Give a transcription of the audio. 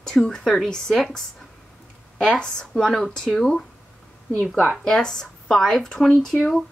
236, S102, and you've got S522.